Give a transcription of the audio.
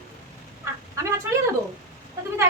আমি হাত ছড়িয়ে দেবো? তা তুমি তো।